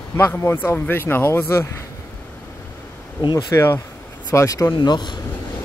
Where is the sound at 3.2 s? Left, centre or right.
Left.